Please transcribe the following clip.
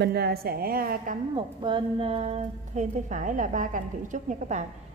Mình sẽ cắm một bên thêm tay phải là ba cành thủy trúc nha các bạn.